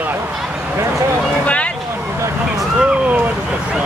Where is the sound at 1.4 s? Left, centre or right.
Centre.